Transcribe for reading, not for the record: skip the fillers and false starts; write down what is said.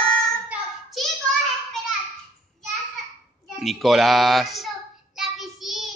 Chicos, esperad. Ya Nicolás. La piscina.